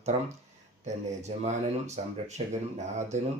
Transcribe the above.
തന്റെ യജമാനനും സംരക്ഷകനും നാഥനും.